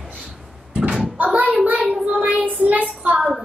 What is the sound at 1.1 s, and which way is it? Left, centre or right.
Cupboard open or close, right.